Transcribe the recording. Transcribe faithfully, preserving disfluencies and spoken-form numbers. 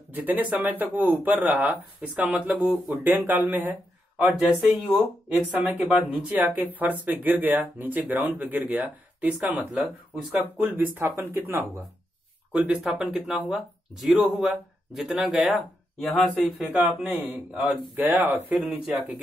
जितने समय तक वो ऊपर रहा इसका मतलब वो उड्डयन काल में है, और जैसे ही वो एक समय के बाद नीचे आके फर्श पे गिर गया, नीचे ग्राउंड पे गिर गया, तो इसका मतलब उसका कुल विस्थापन कितना हुआ, कुल विस्थापन कितना हुआ, जीरो हुआ। जितना गया यहां से ही फेंका आपने और गया और फिर नीचे आके।